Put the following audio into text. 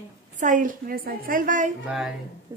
साहिल, मेरो साहिल। साहिल, by. By.